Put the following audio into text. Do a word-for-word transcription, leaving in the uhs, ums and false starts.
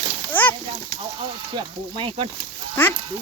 เอ๊บ เอาเอาเชือกผูกไหมก่อน ฮะ